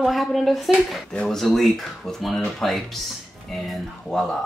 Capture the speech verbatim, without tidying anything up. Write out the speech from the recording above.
What happened under the sink? There was a leak with one of the pipes, and voila.